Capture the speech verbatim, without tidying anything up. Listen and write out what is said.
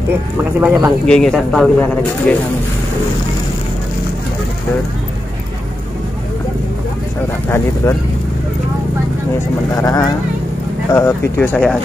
Oke, makasih banyak, Bang. Nggih, nggih. Sehat selalu di belakang. Nggih, amin. Dulur. Saya udah tadi, dulur. Ini sementara uh, video saya.